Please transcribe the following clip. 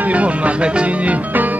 Μονάχα εκείνη.